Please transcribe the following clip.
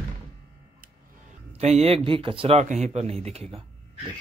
कहीं एक भी कचरा कहीं पर नहीं दिखेगा। देखिए।